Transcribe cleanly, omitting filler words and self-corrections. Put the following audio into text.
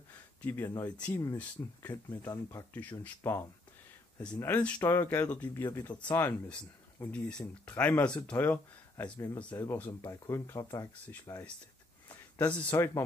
die wir neu ziehen müssten, könnten wir dann praktisch uns sparen. Das sind alles Steuergelder, die wir wieder zahlen müssen. Und die sind dreimal so teuer, als wenn man selber so ein Balkonkraftwerk sich leistet. Das ist heute mal.